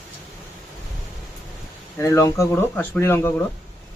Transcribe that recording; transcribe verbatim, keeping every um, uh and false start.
এখানে লঙ্কা গুঁড়ো, কাশ্মীরি লঙ্কা গুঁড়ো।